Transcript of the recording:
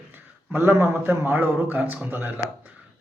ಮಲ್ಲಮ್ಮ ಮತ್ತು ಮಾಳವರು ಕಾಣಿಸ್ಕೊತಾನೆ ಇಲ್ಲ.